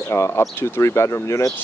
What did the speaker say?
Up to 3 bedroom units.